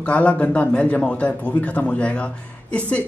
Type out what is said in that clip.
काला गंदा मैल जमा होता है वो भी खत्म हो जाएगा। इससे।